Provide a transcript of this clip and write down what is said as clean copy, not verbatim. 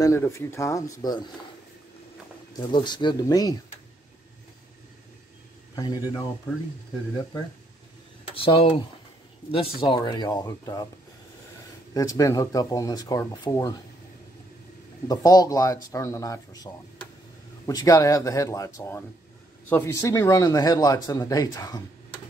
It a few times, but it looks good to me. Painted it all pretty, put it up there. So this is already all hooked up. It's been hooked up on this car before. The fog lights turn the nitrous on, which you got to have the headlights on. So if you see me running the headlights in the daytime,